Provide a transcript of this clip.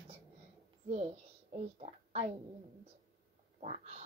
This is the island that.